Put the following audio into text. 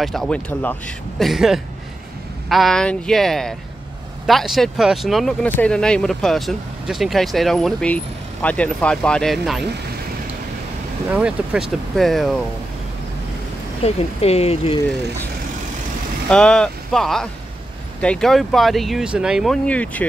That I went to Lush. And yeah, that said person, I'm not going to say the name of the person, just in case they don't want to be identified by their name. Now we have to press the bell. Taking ages. But they go by the username on YouTube.